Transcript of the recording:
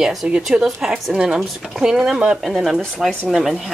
Yeah, so you get two of those packs, and then I'm cleaning them up, and then I'm just slicing them in half.